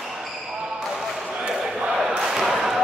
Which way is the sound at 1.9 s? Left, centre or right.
Centre.